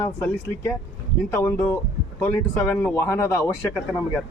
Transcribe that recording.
ಸಲ್ಲಿಸಲಿಕ್ಕೆ ಇಂಥ ಒಂದು 12x7 ವಾಹನದ ಅವಶ್ಯಕತೆ ನಮಗೆ.